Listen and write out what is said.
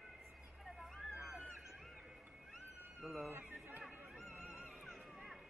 Hello.